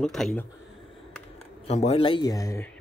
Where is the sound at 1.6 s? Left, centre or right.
Left.